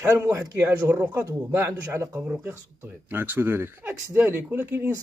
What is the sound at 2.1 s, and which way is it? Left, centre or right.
Speech, right.